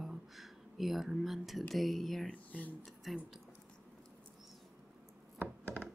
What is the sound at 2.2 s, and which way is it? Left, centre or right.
Speech, left.